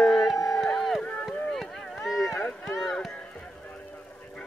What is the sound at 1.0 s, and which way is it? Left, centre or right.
Run, centre.